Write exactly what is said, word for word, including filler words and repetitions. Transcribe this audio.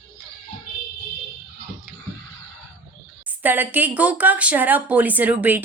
ಸ್ಥಳಕ್ಕೆ ಗೋಕಾಕ್ ಶಹರ ಪೊಲೀಸರು ಭೇಟಿ.